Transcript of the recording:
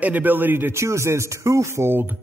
Inability to choose is twofold.